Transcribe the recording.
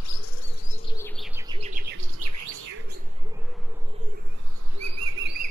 (no speech)